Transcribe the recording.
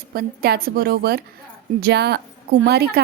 पण त्याचबरोबर ज्या कुमारिका.